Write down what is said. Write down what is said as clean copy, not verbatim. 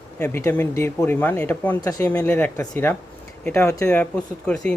Vitamin ডির পরিমাণ। এটা 50 ml এর একটা সিরাপ। এটা হচ্ছে প্রস্তুত করেছে।